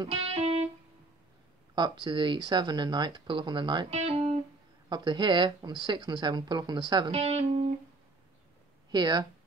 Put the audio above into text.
Up to the 7 and 9th, pull off on the 9th. Up to here, on the 6 and the 7, pull off on the 7. Here,